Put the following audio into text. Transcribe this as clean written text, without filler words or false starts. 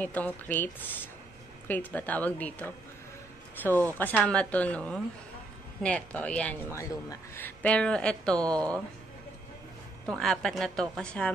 Itong crates. Crates ba tawag dito? So, kasama to nung neto. Yan, yung mga luma. Pero ito, itong apat na to, kasama.